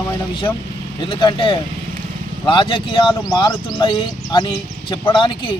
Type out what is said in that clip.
విషయం. ఎందుకంటే రాజకీయాలు మారుతున్నాయి అని చెప్పడానికి.